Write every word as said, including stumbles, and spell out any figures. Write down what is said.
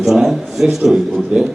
বিবেচনায় শ্রেষ্ঠ রিক্রুটদের।